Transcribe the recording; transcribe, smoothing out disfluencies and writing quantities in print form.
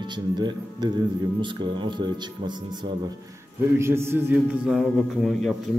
İçinde dediğiniz gibi muskaların ortaya çıkmasını sağlar. Ve ücretsiz yıldızname bakımı yaptırmak.